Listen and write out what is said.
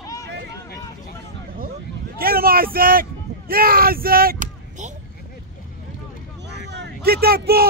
Get him, Isaac! Yeah, Isaac! Get that ball!